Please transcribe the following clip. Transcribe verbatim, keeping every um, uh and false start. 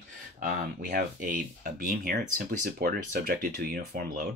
Um, we have a, a beam here. It's simply supported, subjected to a uniform load.